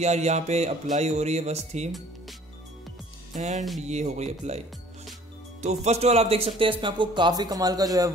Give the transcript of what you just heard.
यार यहाँ पे अप्लाई हो रही है बस थीम, एंड ये हो गई अप्लाई। तो first of all आप देख सकते हैं इसमें आपको काफ़ी कमाल का जो है।